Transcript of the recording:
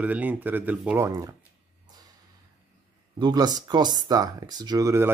Dell'Inter e del Bologna. Douglas Costa, ex giocatore della